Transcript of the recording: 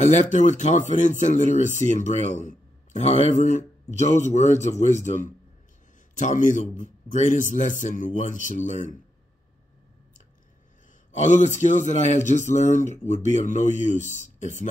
I left there with confidence and literacy in Braille. However, Joe's words of wisdom taught me the greatest lesson one should learn. All of the skills that I had just learned would be of no use if